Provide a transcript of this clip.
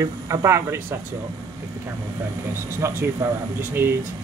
About got it set up, if the camera will focus. It's not too far out, we just need